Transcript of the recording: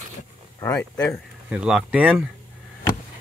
All right, there, it's locked in.